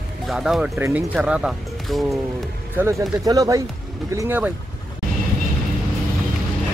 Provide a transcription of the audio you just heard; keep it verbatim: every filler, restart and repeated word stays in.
ज़्यादा ट्रेंडिंग चल रहा था। तो चलो चलते, चलो भाई निकलेंगे भाई।